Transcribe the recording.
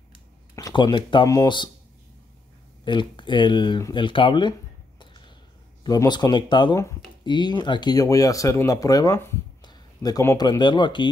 Conectamos el cable. Lo hemos conectado y aquí yo voy a hacer una prueba de cómo prenderlo. Aquí.